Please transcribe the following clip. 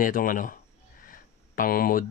Itong ano, pang mod.